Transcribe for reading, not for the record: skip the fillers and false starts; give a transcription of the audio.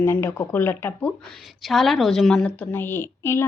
ఒక cooler tub చాలా రోజు మన్నుతున్నాయి. ఇలా.